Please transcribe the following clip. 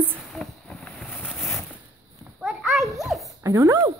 What are these? I don't know.